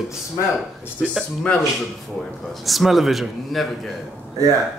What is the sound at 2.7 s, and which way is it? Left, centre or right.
Speech, centre.